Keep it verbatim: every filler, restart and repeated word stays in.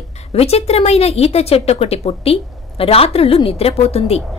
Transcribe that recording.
విచిత్రమైన ఈత చెట్టొకటి పుట్టి రాత్రులు నిద్రపోతుంది.